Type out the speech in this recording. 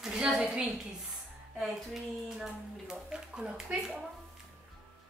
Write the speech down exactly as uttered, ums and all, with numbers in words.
Bisogna sui Twinkies. Eh, i Twin, non mi ricordo. Eccolo qui.